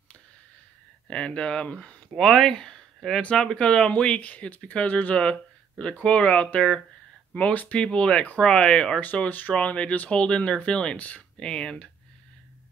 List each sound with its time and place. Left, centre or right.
1.0 s speech: centre
2.0 s speech: centre; by 5.2 s left
5.2 s speech: centre
7.5 s speech: left
7.8 s speech: left
9.0 s speech: left
11.3 s speech: centre